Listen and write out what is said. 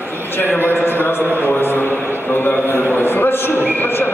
Замечание бойцу с красным поясом за удар ниже пояса. Врачу, врача.